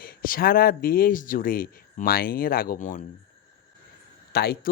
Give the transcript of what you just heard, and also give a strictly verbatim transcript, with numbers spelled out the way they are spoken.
সারা দেশ জুড়ে মায়ের আগমন। তাই তো।